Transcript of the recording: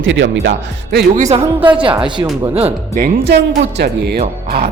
인테리어입니다. 근데 여기서 한 가지 아쉬운 거는 냉장고 자리예요.